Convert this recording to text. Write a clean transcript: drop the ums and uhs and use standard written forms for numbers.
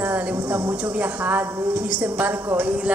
Le gusta mucho viajar, irse en barco y la